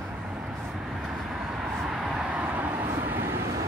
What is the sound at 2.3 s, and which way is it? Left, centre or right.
Vehicle, centre.